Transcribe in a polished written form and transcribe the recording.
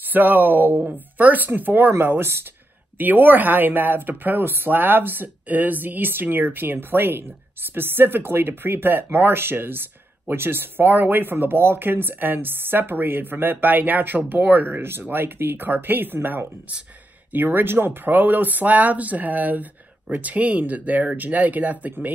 So, first and foremost, the Urheimat of the Proto-Slavs is the Eastern European plain, specifically the Pripet Marshes, which is far away from the Balkans and separated from it by natural borders like the Carpathian Mountains. The original Proto-Slavs have retained their genetic and ethnic